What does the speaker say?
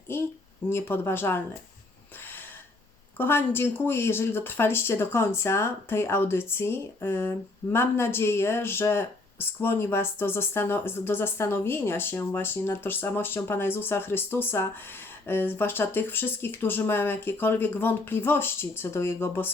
I niepodważalny. Kochani, dziękuję, jeżeli dotrwaliście do końca tej audycji. Mam nadzieję, że skłoni Was to do zastanowienia się właśnie nad tożsamością Pana Jezusa Chrystusa, zwłaszcza tych wszystkich, którzy mają jakiekolwiek wątpliwości co do Jego boskości.